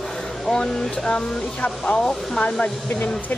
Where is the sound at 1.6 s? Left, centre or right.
Left.